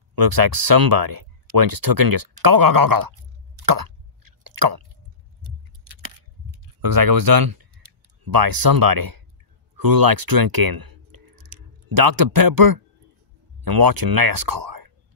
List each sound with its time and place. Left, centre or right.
0.1 s speech: right
3.6 s plop: right
5.4 s keys jangling: right
6.5 s speech: right